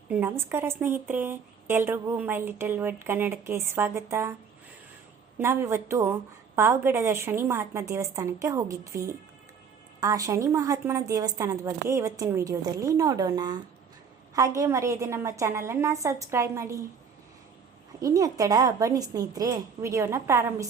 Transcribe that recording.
ನಮಸ್ಕಾರ ಸ್ನೇಹಿತರೆ, ಎಲ್ರಿಗೂ my little world ಕನ್ನಡಕ್ಕೆ ಸ್ವಾಗತ. ನಾವಿವತ್ತು ಪಾವಗಡದ ಶನಿ ಮಹಾತ್ಮ ದೇವಸ್ಥಾನಕ್ಕೆ ಹೋಗಿದ್ವಿ. ಆ ಶನಿ ಮಹಾತ್ಮನ ದೇವಸ್ಥಾನದ ಬಗ್ಗೆ ಇವತ್ತಿನ ವಿಡಿಯೋದಲ್ಲಿ ನೋಡೋಣ. ಹಾಗೆ ಮರೆಯದೆ ನಮ್ಮ ಚಾನಲನ್ನು ಸಬ್ಸ್ಕ್ರೈಬ್ ಮಾಡಿ. ಇನ್ಯಾಕ್ ತಡ, ಬನ್ನಿ ಸ್ನೇಹಿತರೆ, ವಿಡಿಯೋನ ಪ್ರಾರಂಭಿಸೋಣ.